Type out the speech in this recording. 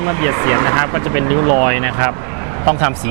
มาเบียดเสียดนะครับ ก็จะเป็นริ้วรอยนะครับ ต้องทำสี